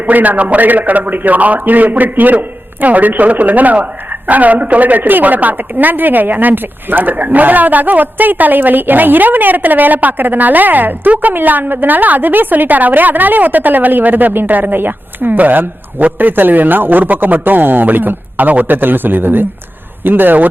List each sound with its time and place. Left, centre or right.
0.0 s a woman's voice: right